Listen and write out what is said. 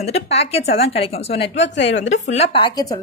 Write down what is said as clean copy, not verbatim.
வந்துட்டு பேக்கெட்ஸாக தான் கிடைக்கும். So network layer வந்துட்டு ஃபுல்லாக பேக்கெட்ஸ்.